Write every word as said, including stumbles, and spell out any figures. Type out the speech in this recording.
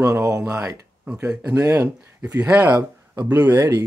Run all night. Okay, and then if you have a Bluetti